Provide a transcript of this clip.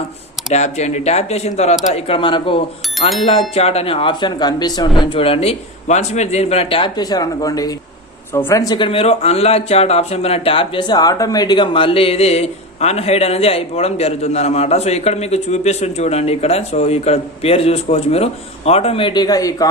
Tap చేయండి. Tap చేసిన తర్వాత ఇక్కడ మనకు అన్లాక్ చాట్ అనే ఆప్షన్ కనిపిస్తూ ఉంటుంది చూడండి. వన్స్ మీరు దీనిపైన ట్యాప్ చేశారనుకోండి, సో ఫ్రెండ్స్ ఇక్కడ మీరు unlock chat option పైన ట్యాప్ చేస్తే ఆటోమేటిక్గా మళ్ళీ ఇది అన్హైడ్ అనేది అయిపోవడం జరుగుతుంది అనమాట. సో ఇక్కడ మీకు చూపిస్తుంది చూడండి ఇక్కడ. సో ఇక్కడ పేరు చూసుకోవచ్చు మీరు. ఆటోమేటిక్గా ఈ